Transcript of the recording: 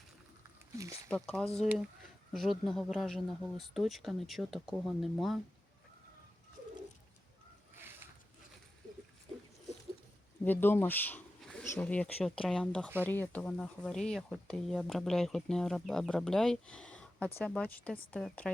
Ось показую, жодного враженого листочка, нічого такого нема. Відомо ж, що якщо троянда хворіє, то вона хворіє, хоч ти її обробляй, хоч не обробляй. А ця, бачите,